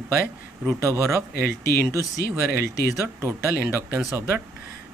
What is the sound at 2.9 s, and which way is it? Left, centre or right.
Speech, right.